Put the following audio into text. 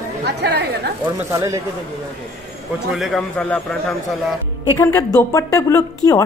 अच्छा रहेगा ना? और मसाले लेके जाइए यहाँ से, वो छोले का मसाला, पराठा मसाला। এখানকার দোপাট্টাগুলো কি।